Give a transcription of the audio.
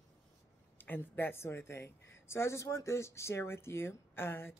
And that sort of thing. So I just want to share with you.